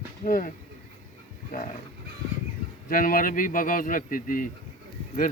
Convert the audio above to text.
हं. काय जनावरं बी बघावंच लागते ती. घर.